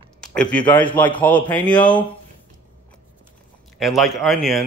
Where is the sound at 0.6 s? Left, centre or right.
Centre.